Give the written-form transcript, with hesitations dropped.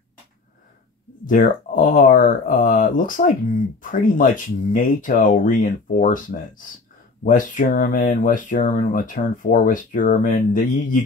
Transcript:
There are, looks like pretty much NATO reinforcements. West German, West German, turn 4 West German. You